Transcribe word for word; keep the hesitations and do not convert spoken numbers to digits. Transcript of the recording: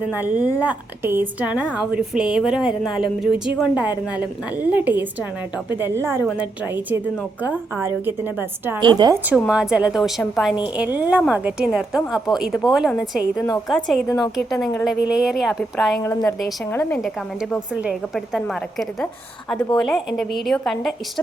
ഇത് നല്ല ടേസ്റ്റാണ്. ആ ഒരു ഫ്ലേവറും ആയിരുന്നാലും രുചി കൊണ്ടായിരുന്നാലും നല്ല ടേസ്റ്റാണ് കേട്ടോ. അപ്പോൾ ഇതെല്ലാവരും ഒന്ന് ട്രൈ ചെയ്ത് നോക്കുക, ആരോഗ്യത്തിന് ബെസ്റ്റാണ്. ഇത് ചുമ, ജലദോഷം, പനി എല്ലാം അകറ്റി നിർത്തും. അപ്പോൾ ഇതുപോലെ ഒന്ന് ചെയ്ത് നോക്കുക. ചെയ്ത് നോക്കിയിട്ട് നിങ്ങളുടെ വിലയേറിയ അഭിപ്രായങ്ങളും നിർദ്ദേശങ്ങളും എൻ്റെ കമൻറ്റ് ബോക്സിൽ രേഖപ്പെടുത്താൻ മറക്കരുത്. അതുപോലെ എൻ്റെ വീഡിയോ കണ്ട് ഇഷ്ട